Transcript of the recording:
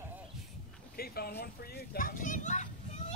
Okay, found one for you, Tommy.